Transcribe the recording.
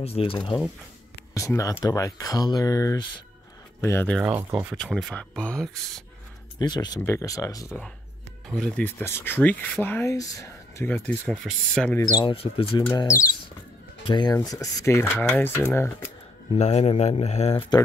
I was losing hope. It's not the right colors. But yeah, they're all going for 25 bucks. These are some bigger sizes though. What are these? The Streak Flies? You got these going for $70 with the ZoomX. Vans Skate Highs in a 9 or 9.5.